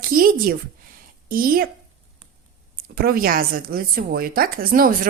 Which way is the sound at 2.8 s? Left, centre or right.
Right.